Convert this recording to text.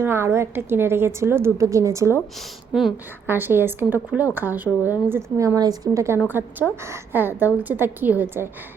আরও একটা কিনে রেখেছিলো, দুটো কিনেছিলো। আর সেই আইসক্রিমটা খুলেও খাওয়া শুরু করে। আমি বলছি তুমি আমার আইসক্রিমটা কেন খাচ্ছ? হ্যাঁ, তা বলছে তা কী হয়েছে?